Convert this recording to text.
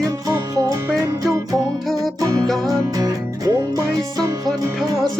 ยงครอบครองเป็นเจ้าของถ้าต้องการคงไม่สำคัญถ้า